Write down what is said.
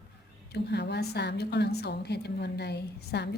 จงหาว่า 3 ยกกำลังสองแทนจำนวนใด 3 ยก